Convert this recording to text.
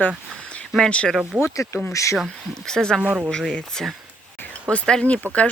Менше роботи, тому що все заморожується. Остальні покажу.